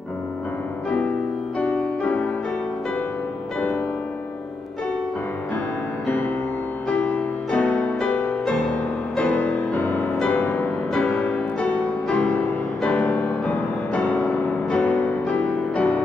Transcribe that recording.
(no speech)